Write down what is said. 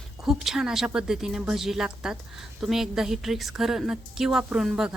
खूप छान अशा पद्धतीने भजी लागतात. तुम्ही एकदा ही ट्रिक्स खरं नक्की वापरून बघा.